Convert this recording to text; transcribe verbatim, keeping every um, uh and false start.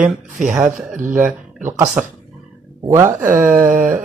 في هذا القصر. و.